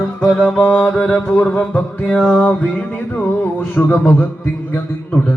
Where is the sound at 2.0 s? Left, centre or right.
Centre.